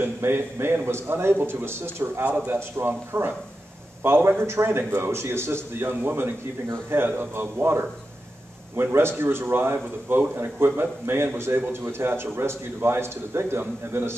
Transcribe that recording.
Mahan was unable to assist her out of that strong current. Following her training, though, she assisted the young woman in keeping her head above water. When rescuers arrived with a boat and equipment, Mahan was able to attach a rescue device to the victim and then